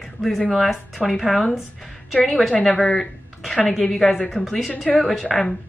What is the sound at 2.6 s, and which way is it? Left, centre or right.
Speech, centre.